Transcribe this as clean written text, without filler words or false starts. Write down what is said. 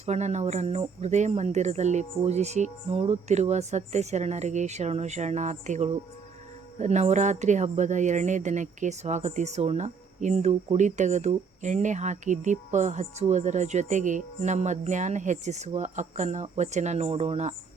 ಬಸವಣ್ಣನವರನ್ನು ಹೃದಯ ಮಂದಿರದಲ್ಲಿ ಪೂಜಿಸಿ ನೋಡುತ್ತಿರುವ ಸತ್ಯ ಶರಣರಿಗೆ ಶರಣು ಶರಣಾರ್ಥಿಗಳು. ನವರಾತ್ರಿ ಹಬ್ಬದ ಎರಡನೇ ದಿನಕ್ಕೆ ಸ್ವಾಗತಿಸೋಣ. ಇಂದು ಕುಡಿ ತೆಗೆದು ಎಣ್ಣೆ ಹಾಕಿ ದೀಪ ಹಚ್ಚುವುದರ ಜೊತೆಗೆ ನಮ್ಮ ಜ್ಞಾನ ಹೆಚ್ಚಿಸುವ ಅಕ್ಕನ ವಚನ ನೋಡೋಣ.